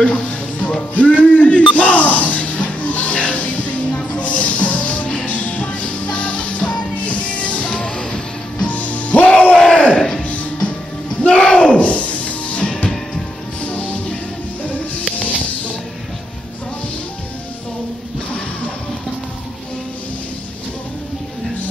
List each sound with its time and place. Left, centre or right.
0.0 s music: left
7.9 s music: left
8.6 s music: left